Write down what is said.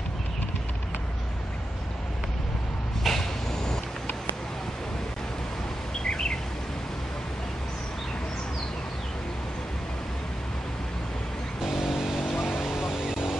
(no speech)